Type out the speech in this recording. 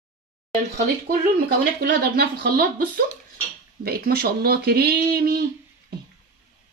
الخليط كله، المكونات كلها ضربناها في الخلاط. بصوا بقت ما شاء الله كريمي.